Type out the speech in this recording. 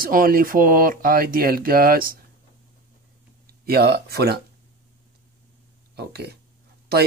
Only for ideal gas يا فلان. Okay.